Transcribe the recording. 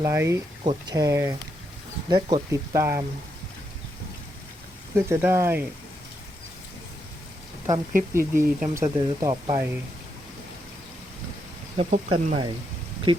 ไลค์ กดแชร์ และกดติดตาม เพื่อจะได้ ทำคลิปดีๆนำเสนอต่อไป แล้วพบกันใหม่คลิป